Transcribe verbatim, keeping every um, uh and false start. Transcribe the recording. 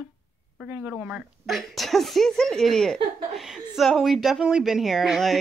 We're gonna go to Walmart. Tessie's an idiot. So we've definitely been here. Like.